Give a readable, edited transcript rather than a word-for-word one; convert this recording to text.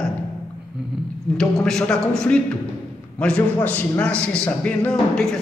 Então começou a dar conflito. Mas eu vou assinar sem saber? Não, tem que.